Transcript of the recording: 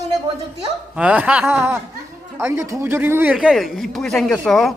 네 먼저 뛰어? 아, 이게 두부조림이 왜 이렇게 이쁘게 생겼어?